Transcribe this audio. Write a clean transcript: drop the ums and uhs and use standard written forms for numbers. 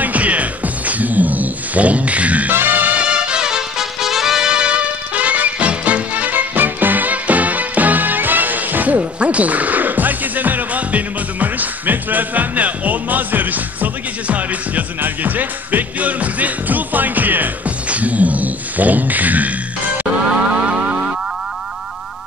Funky'ye. Too funky. Herkese merhaba, benim adım Barış. Metro FM'le olmaz yarış. Salı gecesi hariç yazın her gece. Bekliyorum sizi Too Funky'ye. Too funky.